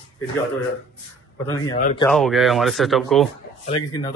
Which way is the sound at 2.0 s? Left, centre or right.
Centre.